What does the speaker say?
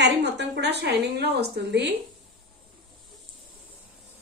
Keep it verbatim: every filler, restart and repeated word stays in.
శారీ మొత్తం కూడా షైనింగ్ లో వస్తుంది.